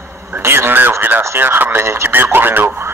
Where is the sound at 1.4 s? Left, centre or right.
Right.